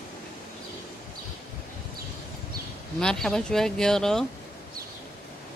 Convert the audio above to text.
Merhaba ji we gero.